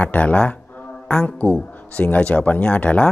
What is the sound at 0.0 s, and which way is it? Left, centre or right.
Speech, left.